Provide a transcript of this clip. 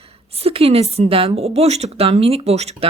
Sık iğnesinden, o boşluktan, minik boşluktan.